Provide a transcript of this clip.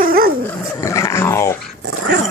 Ow.